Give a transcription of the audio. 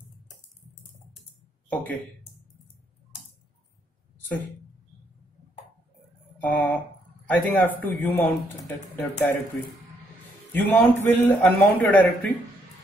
Okay, so I think I have to umount the directory. Umount will unmount your directory.